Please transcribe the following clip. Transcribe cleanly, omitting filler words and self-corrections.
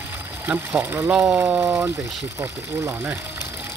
Nab Phom loj loj ntes si pog pem ub los na.